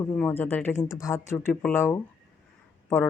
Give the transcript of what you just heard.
খুবই মজাদার। এটা কিন্তু ভাত, রুটি, পোলাও, পরোটা।